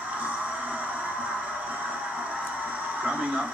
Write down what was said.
Coming up.